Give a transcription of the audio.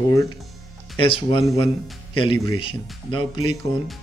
Hold S11 calibration. Now click on